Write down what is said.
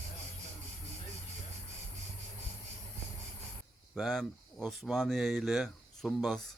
Ben Osmaniye ili Sumbas.